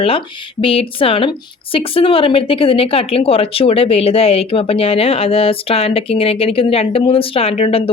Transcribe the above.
Beads ആണ്. 6 എന്ന് പറയുമ്പോഴത്തേക്ക് ഇതിനെക്കാട്ടിലും കുറച്ചുകൂടെ വലുതായിരിക്കും. അപ്പം ഞാൻ അത് സ്ട്രാൻഡൊക്കെ ഇങ്ങനെയൊക്കെ എനിക്കൊന്ന് 2-3 സ്ട്രാൻഡ് ഉണ്ടെന്ന്.